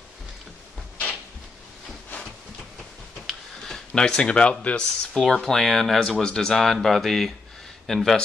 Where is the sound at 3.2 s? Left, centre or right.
Centre.